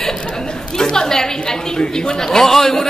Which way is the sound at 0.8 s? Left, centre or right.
Left.